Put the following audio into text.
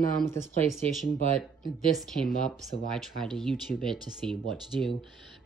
On with this PlayStation, but this came up, so I tried to YouTube it to see what to do.